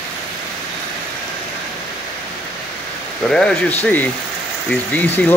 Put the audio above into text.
But as you see, these DC